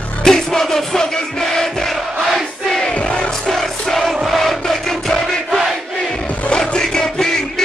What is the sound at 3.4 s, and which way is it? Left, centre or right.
Music, centre.